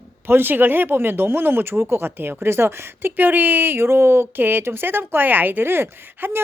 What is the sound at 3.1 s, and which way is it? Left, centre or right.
Speech, right.